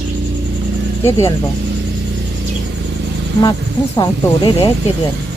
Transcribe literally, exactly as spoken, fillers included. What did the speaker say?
เจ๊เดือนบอก มักทั้งสองตัวได้เลยเจ๊เดือน